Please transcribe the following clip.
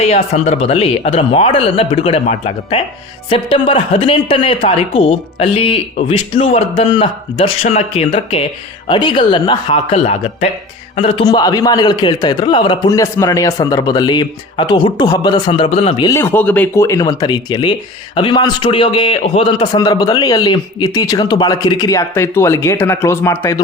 ಸಂದರ್ಭದಲ್ಲಿ ಅದರ ಮಾಡೆಲ್ ಅನ್ನು ಬಿಡುಗಡೆ ಮಾಡಲಾಗುತ್ತೆ. ಸೆಪ್ಟೆಂಬರ್ 18ನೇ ತಾರೀಕು ಅಲ್ಲಿ ವಿಷ್ಣುವರ್ಧನ್ ದರ್ಶನ ಕೇಂದ್ರಕ್ಕೆ ಅಡಿಗಲ್ಲನ್ನು ಹಾಕಲಾಗತ್ತೆ. ಅಂದರೆ ತುಂಬ ಅಭಿಮಾನಿಗಳು ಕೇಳ್ತಾ ಇದ್ರಲ್ಲ, ಅವರ ಪುಣ್ಯಸ್ಮರಣೆಯ ಸಂದರ್ಭದಲ್ಲಿ ಅಥವಾ ಹುಟ್ಟು ಹಬ್ಬದ ಸಂದರ್ಭದಲ್ಲಿ ನಾವು ಎಲ್ಲಿಗೆ ಹೋಗಬೇಕು ಎನ್ನುವಂಥ ರೀತಿಯಲ್ಲಿ ಅಭಿಮಾನ್ ಸ್ಟುಡಿಯೋಗೆ ಹೋದಂಥ ಸಂದರ್ಭದಲ್ಲಿ ಅಲ್ಲಿ ಇತ್ತೀಚೆಗಂತೂ ಭಾಳ ಕಿರಿಕಿರಿ ಆಗ್ತಾ ಇತ್ತು. ಅಲ್ಲಿ ಗೇಟನ್ನು ಕ್ಲೋಸ್ ಮಾಡ್ತಾ ಇದ್ರು.